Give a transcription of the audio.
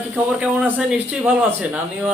কি খবর, কেমন আছেন? নিশ্চয়ই ভালো আছেন। আমিও।